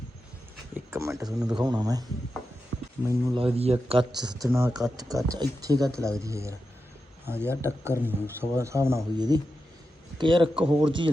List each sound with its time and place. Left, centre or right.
0.7 s speech: centre
3.1 s speech: centre
4.4 s speech: centre